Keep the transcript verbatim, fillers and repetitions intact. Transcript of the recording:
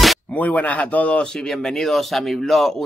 Muy buenas a todos y bienvenidos a mi blog.